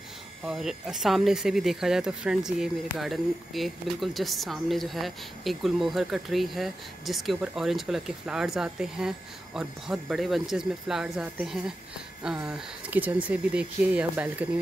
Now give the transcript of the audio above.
और सामने से भी देखा जाए तो फ्रेंड्स, ये मेरे गार्डन के बिल्कुल जस्ट सामने जो है एक गुलमोहर का ट्री है, जिसके ऊपर ऑरेंज कलर के फ्लावर्स आते हैं और बहुत बड़े बंचेस में फ्लावर्स आते हैं। किचन से भी देखिए या बालकनी।